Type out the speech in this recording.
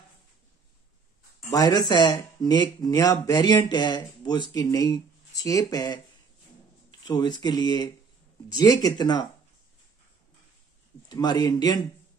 Virus है, नया variant है, वो इसकी नई शेप है। सो इसके लिए ये कितना हमारी इंडियन।